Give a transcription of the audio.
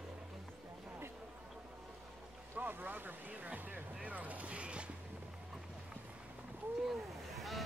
Solid run from Ian right there, staying on his feet.